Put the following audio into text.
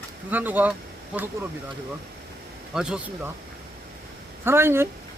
등산로가 고속도로입니다, 지금. 아, 좋습니다. 사나이님?